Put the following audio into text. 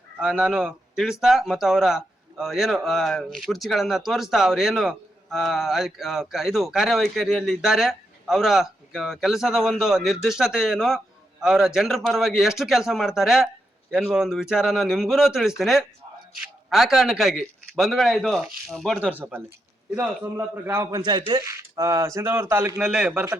ನಾನು ತಿಳಿಸ್ತಾ ಮತ್ತು ಅವರ ಏನು ಕುರ್ಚಿಗಳನ್ನ ತೋರಿಸ್ತಾ, ಅವ್ರೇನು ಇದು ಕಾರ್ಯವೈಖರಿಯಲ್ಲಿ ಇದ್ದಾರೆ, ಅವರ ಕೆಲಸದ ಒಂದು ನಿರ್ದಿಷ್ಟತೆ ಏನು, ಅವರ ಜನರ ಪರವಾಗಿ ಎಷ್ಟು ಕೆಲಸ ಮಾಡ್ತಾರೆ ಎನ್ನುವ ಒಂದು ವಿಚಾರನ ನಿಮ್ಗೂ ತಿಳಿಸ್ತೇನೆ. ಆ ಕಾರಣಕ್ಕಾಗಿ ಬಂಧುಗಳೇ, ಇದು ಬೋರ್ಡ್ ತೋರ್ಸಪ್ಪ ಅಲ್ಲಿ. ಇದು ಸೋಮಲಾಪುರ ಗ್ರಾಮ ಪಂಚಾಯತಿ, ಸಿಂಧನೂರು ತಾಲೂಕಿನಲ್ಲಿ ಬರ್ತಕ್ಕ.